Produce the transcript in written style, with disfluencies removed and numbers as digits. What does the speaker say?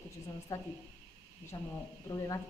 Ci sono stati, diciamo, problematiche.